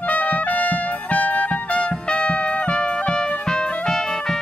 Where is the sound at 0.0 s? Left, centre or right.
Left.